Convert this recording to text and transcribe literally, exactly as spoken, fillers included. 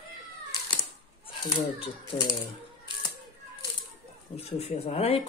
تحواجت ور توفيض راه.